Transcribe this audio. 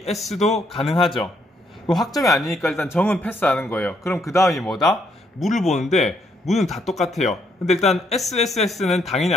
S도 가능하죠. 확정이 아니니까 일단 정은 패스하는 거예요. 그럼 그 다음이 뭐다? 무를 보는데 무는 다 똑같아요. 근데 일단 SSS는 당연히